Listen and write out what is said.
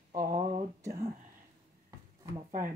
All done. I'm gonna find.